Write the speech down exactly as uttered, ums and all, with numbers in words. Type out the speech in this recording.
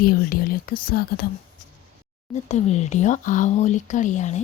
ഈ വീഡിയോയിലേക്ക് സ്വാഗതം. ഇന്നത്തെ വീഡിയോ ആവോലിക്കളിയാണ്.